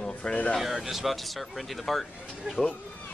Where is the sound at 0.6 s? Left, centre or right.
Centre.